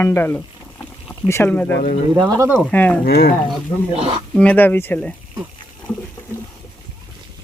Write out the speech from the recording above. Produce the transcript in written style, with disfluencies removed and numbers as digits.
মন্ডল বিশাল মেধাবী। এই দাদাটা তো? হ্যাঁ, মেধাবী ছেলে।